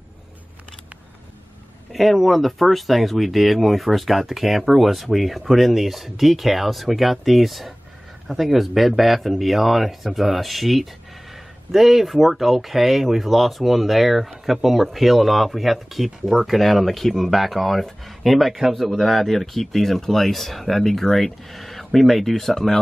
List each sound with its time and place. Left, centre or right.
1.9 s speech: centre